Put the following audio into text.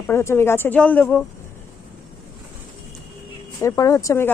তারপরে হচ্ছে আমি গাছে জল দেবো। এরপরে হচ্ছে আমি।